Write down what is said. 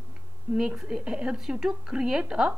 helps you to create a